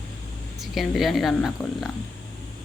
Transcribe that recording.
Chicken biryani রান্না করলাম।